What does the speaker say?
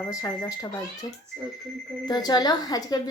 আবার 10:30 বাজছে। তো চলো আজকে।